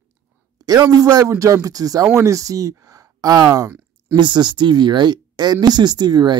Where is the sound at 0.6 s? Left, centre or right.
Right.